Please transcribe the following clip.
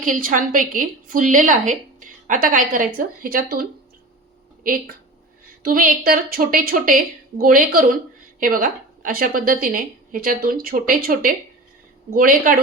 देखील छानपैकी फुललेलं आहे. आता काय करायचं, ह्याच्यातून एक तुम्ही एकतर छोटे छोटे गोळे करून, हे बघा अशा पद्धतीने ह्याच्यातून छोटे छोटे गोळे काढून.